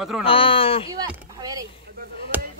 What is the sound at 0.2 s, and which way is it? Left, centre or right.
Speech, centre.